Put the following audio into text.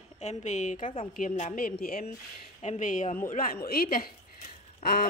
Em về các dòng kiềm lá mềm thì em về mỗi loại mỗi ít này.